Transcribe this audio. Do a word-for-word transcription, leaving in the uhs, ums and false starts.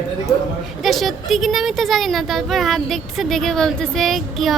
এটা সত্যি কিনা আমি তো জানি না। তারপর হাত দেখতেছে, দেখে বলতেছে কি।